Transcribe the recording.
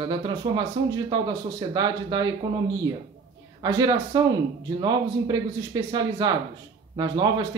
Da transformação digital da sociedade e da economia, a geração de novos empregos especializados nas novas